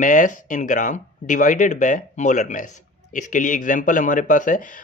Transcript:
Mass in gram divided by molar mass. इसके लिए example हमारे पास है।